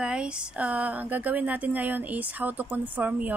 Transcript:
Guys, ang gagawin natin ngayon is how to confirm your